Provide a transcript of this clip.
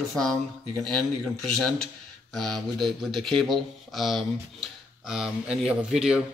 Microphone. You can end, you can present with the cable, and you have a video.